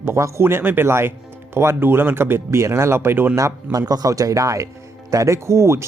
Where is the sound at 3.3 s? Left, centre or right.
Right.